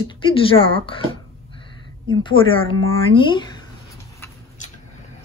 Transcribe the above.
Пиджак Emporio Armani.